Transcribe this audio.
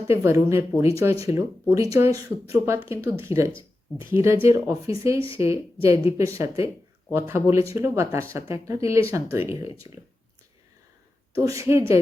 বরুণের পরিচয় ছিল, পরিচয়ের সূত্রপাত কিন্তু ধীরজের অফিসেই সে জয়দীপের সাথে কথা বলেছিল বা তার সাথে একটা রিলেশন তৈরি হয়েছিল। তো সে